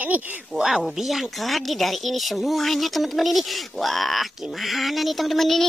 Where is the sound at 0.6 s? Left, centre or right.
Centre.